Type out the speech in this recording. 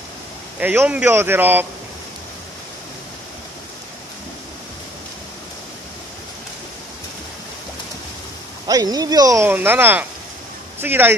4秒0。はい、2秒7。次来。